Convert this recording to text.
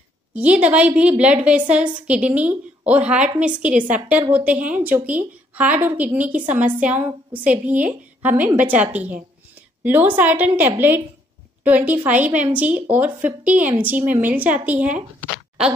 ये दवाई भी blood vessels, kidney और हार्ट में इसके रिसेप्टर होते हैं, जो कि हार्ट और किडनी की समस्याओं से भी ये हमें बचाती है। लोसार्टन टैबलेट 25 mg और 50 mg में मिल जाती है।